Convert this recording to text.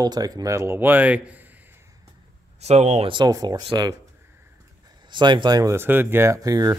Taking metal away, so on and so forth. So same thing with this hood gap here.